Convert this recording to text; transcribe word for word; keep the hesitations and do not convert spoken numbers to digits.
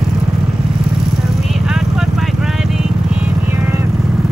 So we are quad bike riding in Europe.